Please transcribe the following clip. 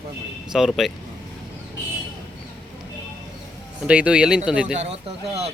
1000 ರೂಪಾಯಿ. ಅಂದರೆ ಇದು ಎಲ್ಲಿಂದ ತಂದಿದ್ದೆ? 60.